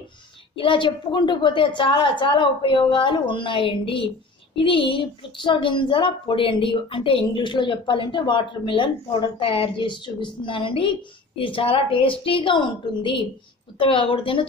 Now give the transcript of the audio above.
ఇలా చెప్పుకుంటూ పోతే చాలా చాలా ఉపయోగాలు ఉన్నాయండి. ఇది పుచ్చగింజల పొడి అండి. అంటే ఇంగ్లీష్లో చెప్పాలంటే water melon powder తయారు చేసి చూపిస్తున్నానండి. ఇది చాలా టేస్టీగా ఉంటుంది. ఉత్తగా కూడా తినచ్చు.